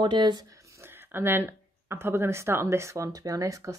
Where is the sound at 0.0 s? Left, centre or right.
Right.